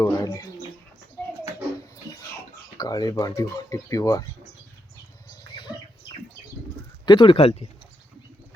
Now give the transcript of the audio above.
राहिले. काळे बांडी वाटी प्युअर. ते थोडी खालती.